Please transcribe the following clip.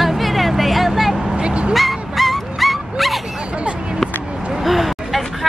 I'm in LA, LA.